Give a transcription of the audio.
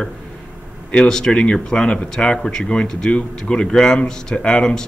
Illustrating your plan of attack, what you're going to do to go to grams to atoms.